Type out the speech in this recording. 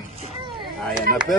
Haya, na pesa.